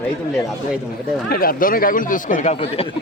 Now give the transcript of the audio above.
ద్వైతం లేదు, అద్వైతం ఒకటే ఉంది. అర్థం కాకుండా చూసుకోవాలి కాకపోతే.